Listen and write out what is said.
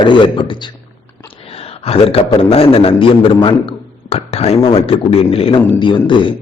ஏற்பட்டுச்சு. அதற்கப்புறம் தான் இந்த நந்தியம்பெருமான் கட்டாயமாக வைக்கக்கூடிய நிலையில முந்தி வந்து